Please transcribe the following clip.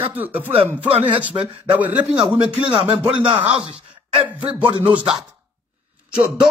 Fulani herdsmen that were raping our women, killing our men, burning our houses. Everybody knows that. So